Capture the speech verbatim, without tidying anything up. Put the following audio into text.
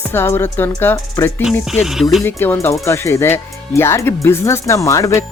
ಸಾವಿರ ತನಕ ಪ್ರತಿನಿತ್ಯ ದುಡಿಲಿಕ್ಕೆ ಒಂದು ಅವಕಾಶ ಇದೆ. ಯಾರಿಗೆ ಬಿಸ್ನೆಸ್ನ ಮಾಡಬೇಕು.